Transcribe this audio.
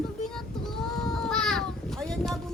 Binato. Ayan nga.